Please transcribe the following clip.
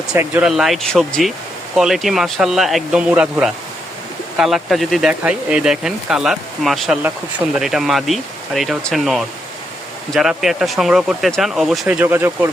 হচ্ছে একজোড়া লাইট সবজি, কোয়ালিটি মাশাআল্লাহ একদম উড়াধুরা। কালারটা যদি দেখাই, এই দেখেন কালার মাশাআল্লাহ খুব সুন্দর। এটা মাদি আর এটা হচ্ছে নর। যারা পেয়ারটা সংগ্রহ করতে চান অবশ্যই যোগাযোগ করবেন।